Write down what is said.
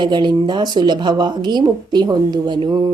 ಗಳಿಂದ ಸುಲಭವಾಗಿ ಮುಕ್ತಿ ಹೊಂದುವನು.